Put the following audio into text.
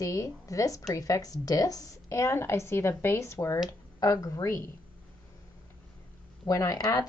See this prefix dis, and I see the base word agree. When I add